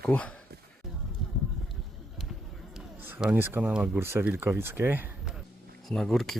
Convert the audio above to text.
Schronisko na Magurce Wilkowickiej. Z Magurki